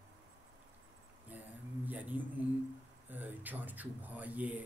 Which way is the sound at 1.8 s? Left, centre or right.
Centre.